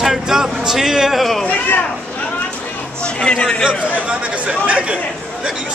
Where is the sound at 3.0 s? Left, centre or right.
Centre.